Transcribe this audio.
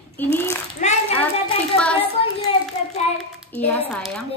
Ini tipe, iya sayang.